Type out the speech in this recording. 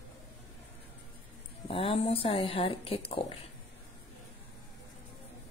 Vamos a dejar que corra.